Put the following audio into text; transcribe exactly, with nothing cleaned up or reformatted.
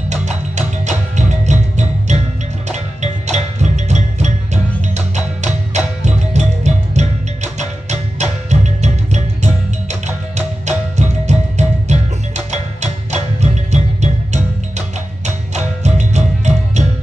(no speech)